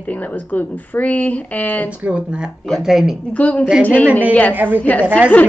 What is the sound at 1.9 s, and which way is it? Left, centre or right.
Speech, right.